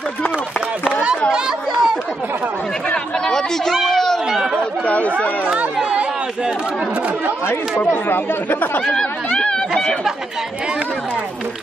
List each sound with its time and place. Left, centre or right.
1.3 s chatter: centre
2.9 s chatter: centre
3.9 s a sound: centre
4.8 s chatter: left
7.7 s speech: left
8.1 s speech: left
9.3 s a sound: centre